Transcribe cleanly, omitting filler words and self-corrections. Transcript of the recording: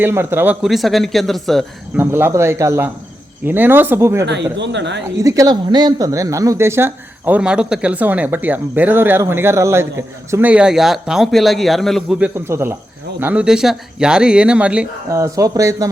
Fail ಮಾಡ್ತಾರೆ. ಅವಾಗ ಕುರಿ ಸಾಗಾಣಿಕೆ ಅಂದ್ರೆ ನಮ್ಗೆ ಲಾಭದಾಯಕ ಅಲ್ಲ, ಏನೇನೋ ಸಬೂಬು ಹೇಳ್ಬಿಡ್ತಾರೆ. ಇದೊಂದಣ್ಣ. ಇದಕ್ಕೆಲ್ಲ ಹೊಣೆ ಅಂತಂದರೆ ನನ್ನ ಉದ್ದೇಶ ಅವ್ರು ಮಾಡುತ್ತ ಕೆಲಸ ಹೊಣೆ, ಬಟ್ ಬೇರೆದವ್ರು ಯಾರು ಹೊಣೆಗಾರರಲ್ಲ ಇದಕ್ಕೆ. ಸುಮ್ಮನೆ ತಾವು ಫೇಲಾಗಿ ಯಾರ ಮೇಲೂ ಗೂಬೇಕು ಅನ್ಸೋದಲ್ಲ ನನ್ನ ಉದ್ದೇಶ. ಯಾರೇ ಏನೇ ಮಾಡಲಿ, ಸ್ವಪ್ರಯತ್ನ.